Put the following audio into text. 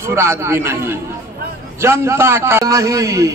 सुराज भी नहीं, जनता का नहीं।